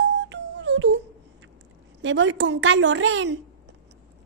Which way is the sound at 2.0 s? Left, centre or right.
Right.